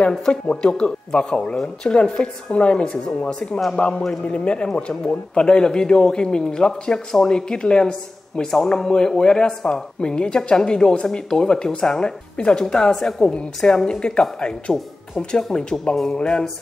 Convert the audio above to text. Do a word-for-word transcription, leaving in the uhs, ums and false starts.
Lens fix, một tiêu cự và khẩu lớn. Chiếc lens fix hôm nay mình sử dụng Sigma ba mươi mi li mét ép một chấm bốn. Và đây là video khi mình lắp chiếc Sony Kit Lens mười sáu năm mươi o ét ét vào. Mình nghĩ chắc chắn video sẽ bị tối và thiếu sáng đấy. Bây giờ chúng ta sẽ cùng xem những cái cặp ảnh chụp hôm trước mình chụp bằng lens.